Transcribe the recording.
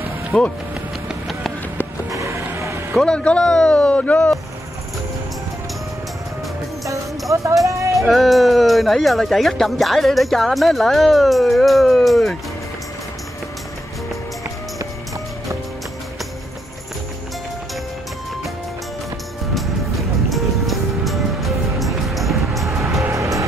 Ôi. Cố lên, cố lên. Ừ, nãy giờ là chạy rất chậm chãi để chờ anh ấy lại ơi.